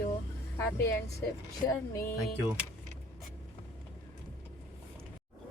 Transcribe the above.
Happy and safe journey. Thank you.